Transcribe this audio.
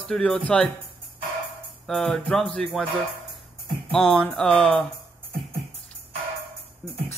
Studio type drum sequencer on.